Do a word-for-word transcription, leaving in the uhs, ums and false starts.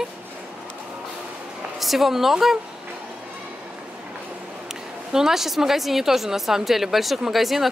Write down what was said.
Всего много. Но у нас сейчас в магазине тоже, на самом деле, в больших магазинах.